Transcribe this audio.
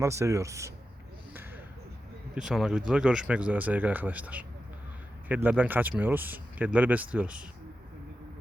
Seviyoruz. Bir sonraki videoda görüşmek üzere sevgili arkadaşlar. Kedilerden kaçmıyoruz. Kedileri besliyoruz.